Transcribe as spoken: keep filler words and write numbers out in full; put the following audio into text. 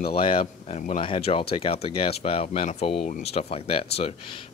The lab, and when I had y'all take out the gas valve manifold and stuff like that. So.